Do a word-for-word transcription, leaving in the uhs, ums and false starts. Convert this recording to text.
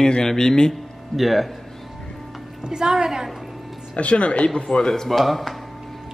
He's gonna beat me? Yeah. He's already on. I shouldn't have ate before this, bro.